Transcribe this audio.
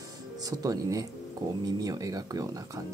外にね、こう耳を描くような感じ。